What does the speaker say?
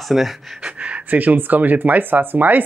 Né? Se a gente não descobre o jeito mais fácil. Mas